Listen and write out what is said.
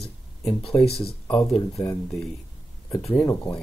In places other than the adrenal gland.